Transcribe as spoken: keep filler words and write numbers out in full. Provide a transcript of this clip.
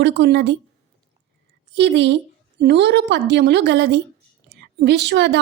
కూడుకున్నది. ఇది నూరు పద్యములు గలది. విశ్వదా.